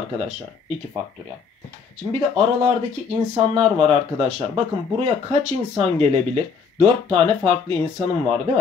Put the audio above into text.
Arkadaşlar. 2 faktöriyel. Şimdi bir de aralardaki insanlar var arkadaşlar. Bakın buraya kaç insan gelebilir? 4 tane farklı insanım var değil mi?